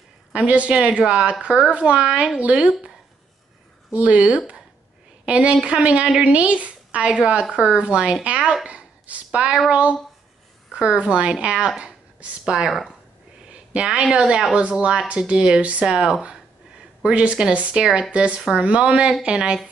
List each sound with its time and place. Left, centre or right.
0.3 s speech: right
3.9 s speech: right
7.5 s speech: right
8.6 s a sound: right
9.7 s speech: right
11.0 s speech: right
11.8 s a sound: right
12.6 s speech: centre
13.9 s speech: right
15.8 s speech: centre
17.0 s speech: right